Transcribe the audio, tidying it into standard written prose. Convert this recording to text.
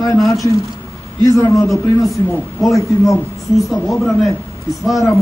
Taj način izravno doprinosimo kolektivnom sustavu obrane i stvaramo.